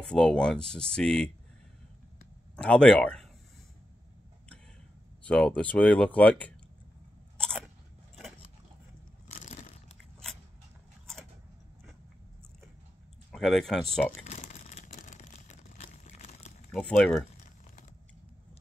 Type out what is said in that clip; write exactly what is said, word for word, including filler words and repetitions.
Buffalo ones to see how they are. So this is what they look like. Okay, they kind of suck. No flavor.